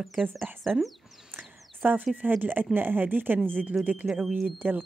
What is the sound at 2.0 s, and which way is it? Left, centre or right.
Speech, right.